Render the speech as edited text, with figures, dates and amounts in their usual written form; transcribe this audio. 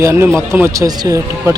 ఇవన్నీ మొత్తం వచ్చేసి.